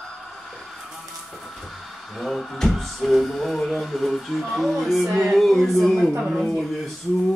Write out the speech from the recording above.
Vratit ću se, moram doći, tu je moj dom, ovdje su.